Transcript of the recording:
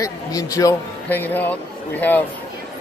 Me and Jill hanging out. We have